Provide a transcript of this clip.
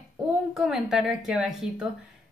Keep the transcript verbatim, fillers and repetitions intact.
Un comentario aquí abajito.